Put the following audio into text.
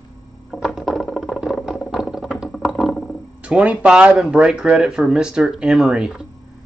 25 and break credit for Mr. Emery.